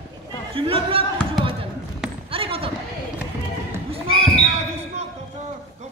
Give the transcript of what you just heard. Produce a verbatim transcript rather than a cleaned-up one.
Tu me le bloques, mon joueur, Ethan. Allez, Quentin. Doucement, les gars, doucement, Quentin.